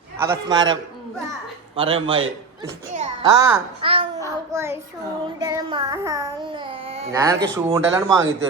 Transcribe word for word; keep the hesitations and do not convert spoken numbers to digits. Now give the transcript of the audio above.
അപസ്മാരം മറയമ്മായി. ആ, ഞാനൊക്കെ ചൂണ്ടലാണ് വാങ്ങി.